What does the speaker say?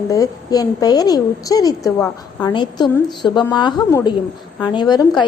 என் பெயரை உச்சரித்து வா. அனைத்தும் சுபமாக முடியும். அனைவரும்.